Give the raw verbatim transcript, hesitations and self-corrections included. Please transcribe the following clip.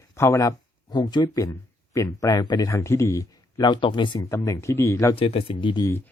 พอเวลาฮวงจุ้ยเปลี่ยนเปลี่ยนแปลงไปในทางที่ดี เราตกในสิ่งตำแหน่งที่ดี เราเจอแต่สิ่งดี